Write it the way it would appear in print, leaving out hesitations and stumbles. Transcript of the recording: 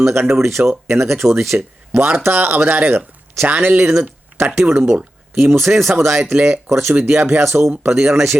കണ്ടുപിടിച്ചോ എന്നൊക്കെ ചോദിച്ച് വാർത്താ അവതാരകർ ചാനലിലിരുന്ന് തട്ടിവിടുമ്പോൾ ഈ മുസ്ലിം സമുദായത്തിലെ കുറച്ച് വിദ്യാഭ്യാസവും പ്രതികരണശേഷിയും.